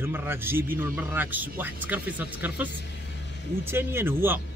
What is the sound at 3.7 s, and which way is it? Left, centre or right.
Speech, centre.